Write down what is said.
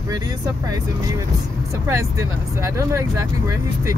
Brady is surprising me with surprise dinner, so I don't know exactly where he's taking.